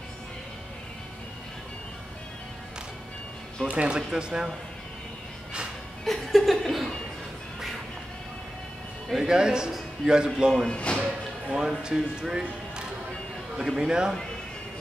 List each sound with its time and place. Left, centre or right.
3.6 s speech: right
3.9 s speech: centre
6.0 s laughter: centre
9.1 s a man's voice: centre
10.7 s speech: left
11.5 s speech: centre